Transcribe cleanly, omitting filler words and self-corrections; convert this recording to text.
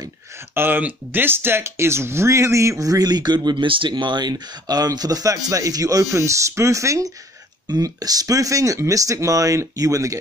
This deck is really, really good with Mystic Mine, for the fact that if you open Spoofing, Mystic Mine, you win the game.